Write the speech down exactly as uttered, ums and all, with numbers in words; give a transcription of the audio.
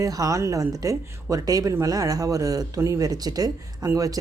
ஹாலில் வந்துட்டு ஒரு டேபிள் மேலே அழகாக ஒரு துணி விரிச்சிட்டு அங்கே வச்சு.